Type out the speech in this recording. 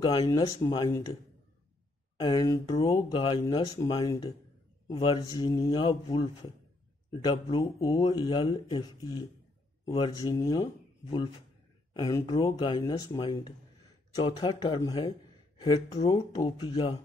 Androgynous mind, Androgynous mind, Virginia Woolf, WOLFE, Virginia Woolf, androgynous mind. चौथा term है हेट्रोटोपिया।